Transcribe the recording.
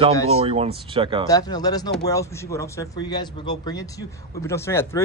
Down below where you want us to check out. Definitely let us know where else we should go dumpster for you guys. We're going to bring it to you. We'll be dumpstering at thrift.